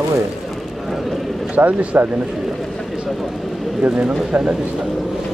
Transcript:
Oui. Tesɛiḍ listaɛ dinna cwiya. Irgazen-inu ur sɛin ara listaɛ.